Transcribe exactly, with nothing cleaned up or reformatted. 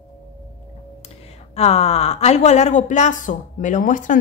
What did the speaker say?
A algo a largo plazo, me lo muestran.